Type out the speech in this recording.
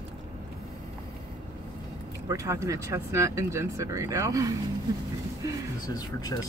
We're talking to Chestnut and Jensen right now. This is for Chestnut.